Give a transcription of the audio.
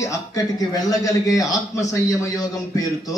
అక్కడికి వెళ్ళగలిగే ఆత్మ సంయమ యోగం పేరుతో.